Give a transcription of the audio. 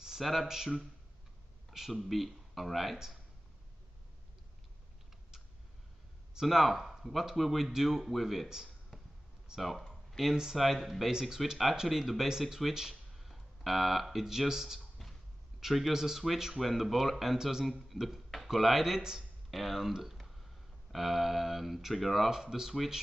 Setup should be all right. So now, what will we do with it? So inside BasicSwitch, actually the basic switch, it just triggers a switch when the ball enters in the collide it, and trigger off the switch.